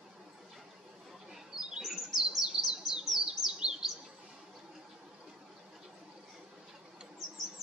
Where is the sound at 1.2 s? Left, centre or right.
Centre.